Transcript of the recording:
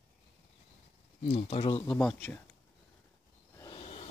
No, także zobaczcie.